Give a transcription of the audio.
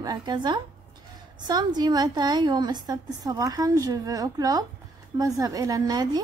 يبقى كذا. Samedi matin، يوم السبت صباحا، je vais au club، بذهب إلى النادي.